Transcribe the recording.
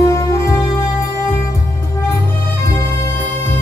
(no speech)